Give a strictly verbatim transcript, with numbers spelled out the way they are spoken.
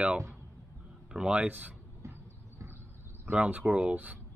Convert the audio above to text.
Out for mice, ground squirrels.